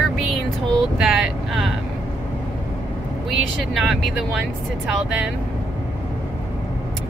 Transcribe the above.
Being told that we should not be the ones to tell them.